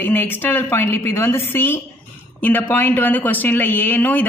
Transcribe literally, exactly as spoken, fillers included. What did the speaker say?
இந்த external point இப்போ இது வந்து சி, இந்த பாயிண்ட் வந்து கொஸ்டினில் ஏனும் இது.